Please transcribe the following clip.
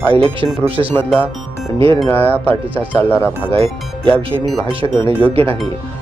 हा इलेक्शन प्रोसेसमधला निरनिराळ्या पार्टीचा चालणारा भाग आहे. याविषयी मी भाष्य करणे योग्य नाही.